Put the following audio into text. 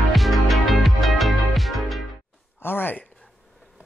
All right.